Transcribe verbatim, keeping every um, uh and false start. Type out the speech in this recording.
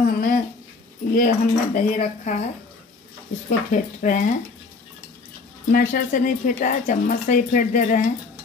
हमें ये हमने दही रखा है, इसको फेंट रहे हैं। मैशर से नहीं फेंटा है, चम्मच से ही फेंट दे रहे हैं।